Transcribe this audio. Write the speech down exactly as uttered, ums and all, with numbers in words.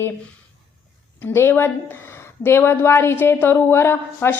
देव देवद्वारीचे तरुवर.